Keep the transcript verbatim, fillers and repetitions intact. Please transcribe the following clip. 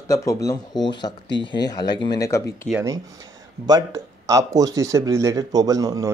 Problem हो सकती है, हालांकि मैंने कभी किया नहीं, बट आपको उस चीज़ से रिलेटेड प्रॉब्लम।